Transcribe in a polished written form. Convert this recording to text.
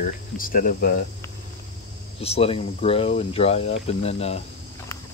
Instead of just letting them grow and dry up and then